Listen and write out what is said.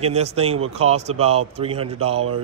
And this thing would cost about $300.